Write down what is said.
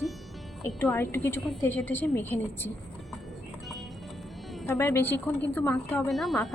একটু আরেকটু কিছুক্ষণ থেসে থেসে মেখে নিচ্ছি, তবে আর বেশিক্ষণ কিন্তু মাখতে হবে না, মাখা।